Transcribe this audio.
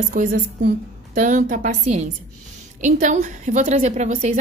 As coisas com tanta paciência. Então, eu vou trazer para vocês.